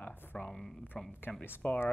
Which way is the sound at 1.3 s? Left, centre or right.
Left.